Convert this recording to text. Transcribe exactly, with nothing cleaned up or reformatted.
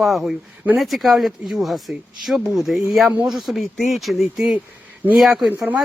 Мене цікавлять югаси, що буде, і я можу собі йти чи не йти. Ніякої інформації.